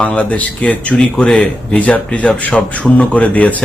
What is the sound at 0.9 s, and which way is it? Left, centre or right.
Speech, left.